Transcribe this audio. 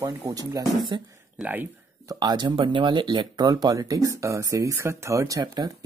Point coaching classes से live. तो आज हम पढ़ने वाले electoral politics civics का थर्ड चैप्टर।